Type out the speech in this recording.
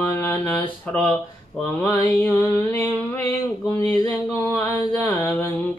ولا نصرا. ومن يظلم منكم نذقه عذابا.